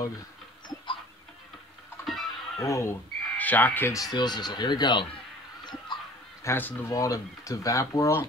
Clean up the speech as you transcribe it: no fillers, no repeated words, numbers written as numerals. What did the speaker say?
Oh, Shot Kid steals this. Here we go. Passing the ball to Vapwhirl.